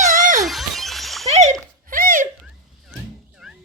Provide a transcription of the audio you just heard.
Help! Help!